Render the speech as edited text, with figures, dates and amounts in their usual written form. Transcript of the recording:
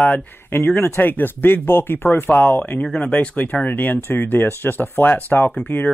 And you're going to take this big bulky profile and you're going to basically turn it into this, just a flat style computer.